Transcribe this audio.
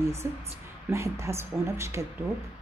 زدت ما حدها سخونة باش كتذوب.